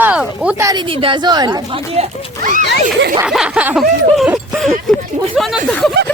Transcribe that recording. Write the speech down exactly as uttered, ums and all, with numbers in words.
ઉતારી દીધા જો.